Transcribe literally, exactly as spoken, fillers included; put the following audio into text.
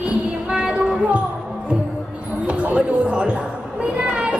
มาดูวงคืนนี้ เขามาดูสอนราม ไม่ได้